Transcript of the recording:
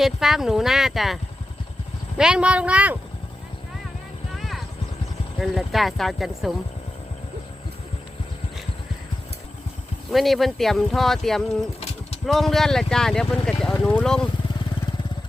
ฮ็ดฟาร์มหนูนาจ้ะ แม่นบ่ลูกน้อง นั่นแหละจ้าสาวจันสม เมื่อนี้เพิ่นเตรียมท่อเตรียม โล่งเลื่อนละจ้าเดี๋ยวเพิ่นก็จะเอาหนูลง